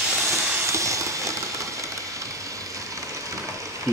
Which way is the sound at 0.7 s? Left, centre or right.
Right.